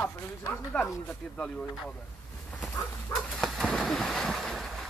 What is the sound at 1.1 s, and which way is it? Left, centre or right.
Speech, centre.